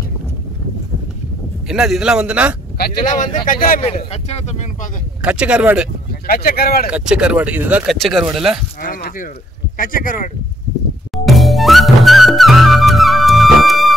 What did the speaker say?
என்னது இதெல்லாம் வந்துனா? இதெல்லாம் வந்து கச்சா மீன், கச்சை கருவாடு. கச்சை கருவாடு, கச்சை கருவாடு. இதுதான் கச்சை கருவாடுல. கச்சை கருவாடு.